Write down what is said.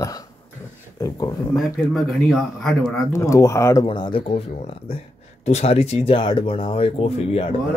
मैं फिर मैं घनी हार्ड बना दूंगा। तू हार्ड बना दे, कॉफी बना दे, तू सारी चीजें हार्ड बनाओ, ये कॉफी भी हार्ड बना।